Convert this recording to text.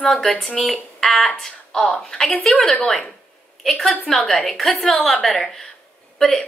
Smell good to me at all. I can see where they're going. It could smell good. It could smell a lot better. But it